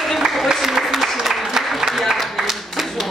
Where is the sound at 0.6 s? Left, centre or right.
Centre.